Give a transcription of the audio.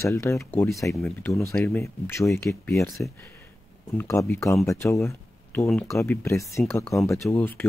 चल रहा है और कोड़ी साइड में भी, दोनों साइड में जो एक एक पेयर से उनका भी काम बचा हुआ है, तो उनका भी ब्रेसिंग का काम बचा हुआ है। उसके।